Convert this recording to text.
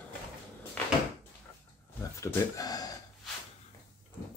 Left a bit.